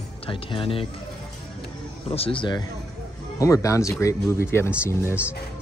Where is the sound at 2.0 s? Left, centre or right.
Left.